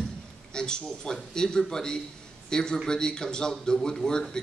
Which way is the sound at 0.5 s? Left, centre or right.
Centre.